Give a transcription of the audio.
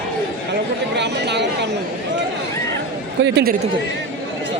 కల్వకుర్తి గ్రామం, నాగర్ కర్నూలు. కొంచెం ఎత్తండి సార్, ఎత్తండి సార్.